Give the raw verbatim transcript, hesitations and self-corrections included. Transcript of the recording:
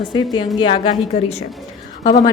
થશે તે અંગે આગાહી કરી છે. હવામાન.